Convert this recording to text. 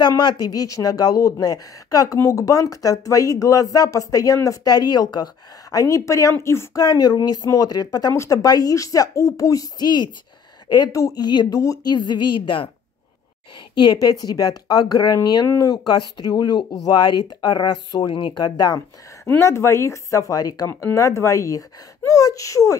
Сама ты вечно голодная. Как мукбанг-то твои глаза постоянно в тарелках. Они прям и в камеру не смотрят, потому что боишься упустить эту еду из вида. И опять, ребят, огроменную кастрюлю варит рассольника, да. На двоих с сафариком, на двоих. Ну а чё?